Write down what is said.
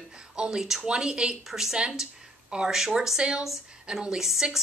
Only 28% are short sales and only 6%